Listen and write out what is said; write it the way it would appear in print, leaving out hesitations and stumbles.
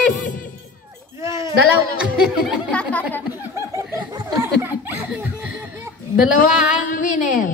Dalawa. Dalawa ang winner.